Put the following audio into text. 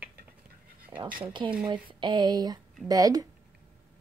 It also came with a bed.